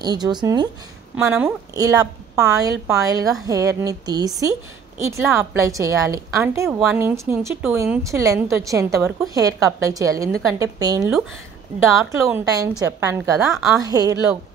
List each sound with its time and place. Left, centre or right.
0.0 s a woman's voice: centre
1.1 s a woman's voice: centre
12.3 s a woman's voice: centre
13.4 s a woman's voice: centre
13.7 s a woman's voice: centre